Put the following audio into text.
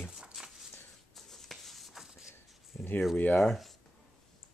And here we are.